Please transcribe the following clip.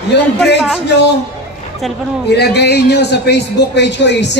Yung grades nyo, Cellphone mo. Ilagay nyo sa Facebook page ko.